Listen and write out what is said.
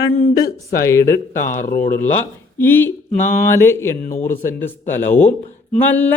രണ്ട് side tar റോഡുള്ള ഈ 4800 saint സ്ഥലവും നല്ല